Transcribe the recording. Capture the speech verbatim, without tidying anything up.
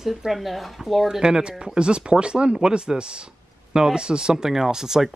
From the floor to the And it's, is this porcelain? What is this? No, this is something else. It's like